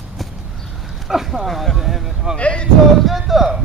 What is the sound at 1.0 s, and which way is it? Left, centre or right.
Speech, centre.